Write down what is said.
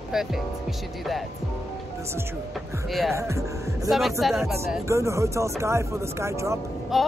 Perfect. We should do that. This is true. Yeah. And so I'm excited about that. We're going to Hotel Sky for the sky drop. Oh.